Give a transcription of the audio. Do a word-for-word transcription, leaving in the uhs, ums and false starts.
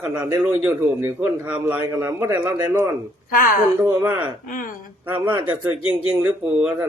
ขนาดได้ลง YouTube นี่คนถามหลายขนาดบ่ได้รับแน่นอน ค่ะ คนโทรมา อืม ถามว่าจะสึกจริง ๆ หรือปู่ว่าซั่น.